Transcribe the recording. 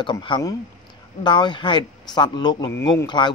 កំហឹងដោយហេតុសត្វលោកល្ងង់ខ្លៅ។